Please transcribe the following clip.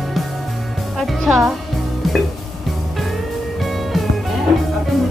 अच्छा।